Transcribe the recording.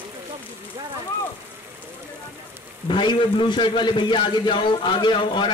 भाई वो blue shirt वाले भैया आगे जाओ, आगे आओ और।